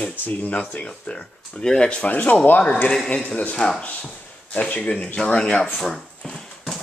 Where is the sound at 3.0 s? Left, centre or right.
Centre.